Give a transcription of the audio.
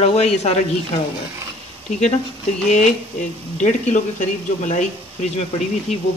हुआ है, ये सारा घी खड़ा हुआ है, ठीक है ना। तो ये 1.5 किलो के करीब जो मलाई फ्रिज में पड़ी हुई थी वो।